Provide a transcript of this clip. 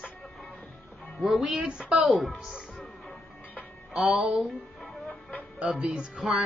where we expose all of these